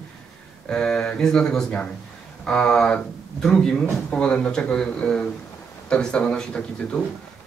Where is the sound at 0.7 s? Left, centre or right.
Centre.